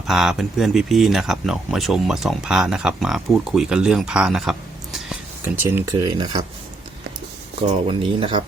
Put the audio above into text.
พาเพื่อนๆพี่ๆนะครับเนาะมาชมมาส่องพระนะครับ มาพูดคุยกันเรื่องพระนะครับ กันเช่นเคยนะครับ ก็วันนี้นะครับ